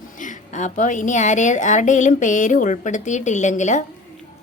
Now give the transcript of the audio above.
അപ്പോൾ ഇനി ആരുടെയും പേര് ഉൾപ്പെടുത്തിയിട്ടില്ലെങ്കിൽ.